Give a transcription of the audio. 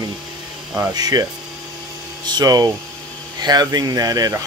shift. So having that at